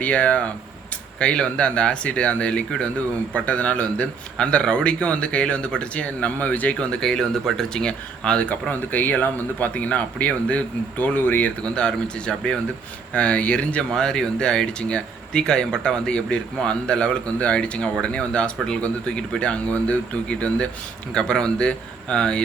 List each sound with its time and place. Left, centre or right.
0.0 s a man's voice: left
6.7 s a man's voice: centre
11.7 s a man's voice: centre
13.9 s speech: centre